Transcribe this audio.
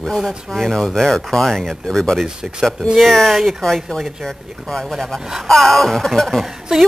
Oh, that's right. You know, there, crying at everybody's acceptance speech. Yeah, you cry, you feel like a jerk, and you cry, whatever. So you